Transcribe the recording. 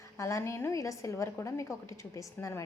అలా నేను ఇలా సిల్వర్ కూడా మీకు ఒకటి చూపిస్తున్నాను అనమాట.